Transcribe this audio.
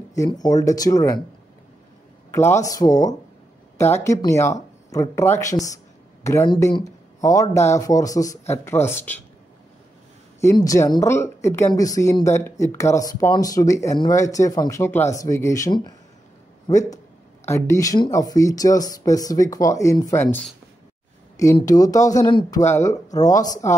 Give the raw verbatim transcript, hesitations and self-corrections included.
in older children. Class four, tachypnea, retractions, grunting or diaphoresis at rest. In general, it can be seen that it corresponds to the N Y H A functional classification with addition of features specific for infants. In two thousand twelve, Ross R.